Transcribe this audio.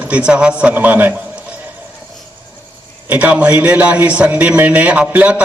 तिचा हा सन्मान आहे. एका महिलेला ही संधी मिळणे आपल्या.